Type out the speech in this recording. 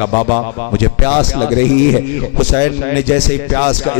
बाबा मुझे प्यास लग रही है। हुसैन ने जैसे ही प्यास का।